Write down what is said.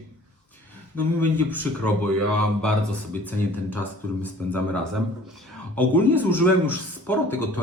No mi będzie przykro, bo ja bardzo sobie cenię ten czas, który my spędzamy razem. Ogólnie zużyłem już sporo tego.